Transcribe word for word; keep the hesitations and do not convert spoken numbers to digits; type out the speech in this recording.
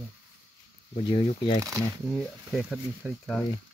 บ่เยอะยุกใหญ่นะ นี่เพคดีคดีกา เฮ้ย